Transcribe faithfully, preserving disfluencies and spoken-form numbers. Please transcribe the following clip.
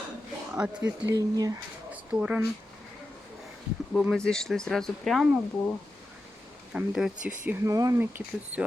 Ответвление в сторону. Бо ми зайшли зразу прямо було. Там, де оці всі гномики, тут все.